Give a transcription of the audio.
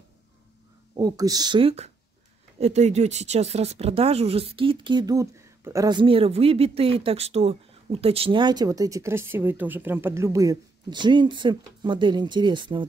Ок и шик. Это идет сейчас распродажа, уже скидки идут, размеры выбитые, так что уточняйте. Вот эти красивые тоже, прям под любые джинсы. Модель интересная.